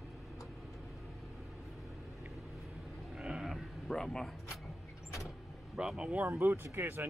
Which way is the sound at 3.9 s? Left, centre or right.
Centre.